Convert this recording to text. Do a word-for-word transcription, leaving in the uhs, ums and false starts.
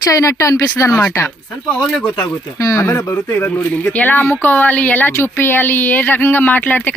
అయినట్టు అనిపిస్తుంది అనమాట. ಸ್ವಲ್ಪ ಅವಾಗಲೇ ಗೊತ್ತಾಗುತ್ತೆ, ಆಮೇಲೆ ಬರುತ್ತೆ. ಇವಾಗ ನೋಡಿ ನಿಮ್ಗೆ ఎలా అమ్ముకోవాలి, ఎలా చూపియాలి, ఏ రకంగా మాట్లాడితే.